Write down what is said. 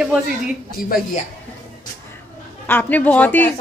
मौसी जी की बगिया। आपने बहुत ही।